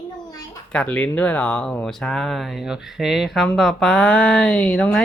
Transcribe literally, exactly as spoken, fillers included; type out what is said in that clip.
กัดลิ้นด้วยเหรอ โอ้ใช่ โอเคคำต่อไป น้องไนท์